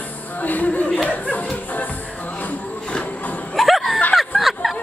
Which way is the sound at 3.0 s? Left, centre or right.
Left.